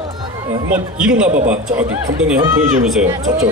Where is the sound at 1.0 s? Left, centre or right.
Centre.